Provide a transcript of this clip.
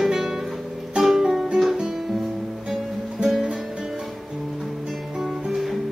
(no speech)